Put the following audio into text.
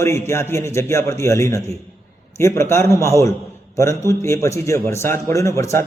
ત્યાંથી એની જગ્યા પરથી હલી નથી, એ પ્રકારનો માહોલ. પરંતુ એ પછી જે વરસાદ પડ્યો ને વરસાદ.